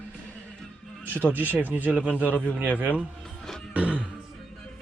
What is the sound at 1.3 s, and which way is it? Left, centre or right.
Speech, right.